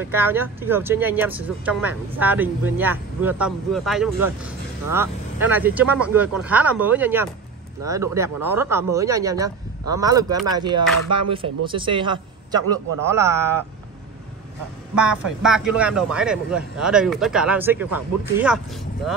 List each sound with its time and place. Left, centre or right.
0.1 s speech: centre
15.2 s speech: centre